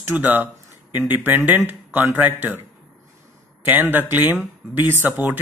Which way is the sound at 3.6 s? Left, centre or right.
Right.